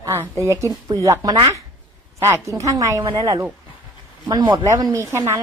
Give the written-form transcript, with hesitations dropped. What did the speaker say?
แต่อย่ากินเปลือกมันนะ ค่ะกินข้างในมันนั่นแหละลูก มันหมดแล้วมันมีแค่นั้น